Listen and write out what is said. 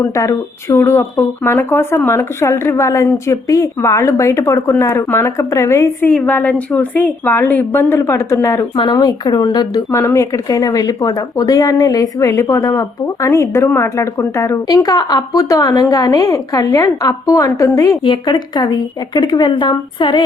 ఉంటారు. చూడు అప్పు, మన కోసం మనకు షెల్టర్ ఇవ్వాలని చెప్పి వాళ్ళు బయట పడుకున్నారు. మనకు ప్రవేశి ఇవ్వాలని చూసి వాళ్ళు ఇబ్బందులు పడుతున్నారు. మనము ఇక్కడ ఉండొద్దు, మనం ఎక్కడికైనా వెళ్ళిపోదాం, ఉదయాన్నే లేచి వెళ్ళిపోదాం అప్పు అని ఇద్దరు మాట్లాడుకుంటారు. ఇంకా అప్పుతో అనంగానే కళ్యాణ్ అప్పు అంటుంది, ఎక్కడికి కవి, ఎక్కడికి వెళ్దాం? సరే.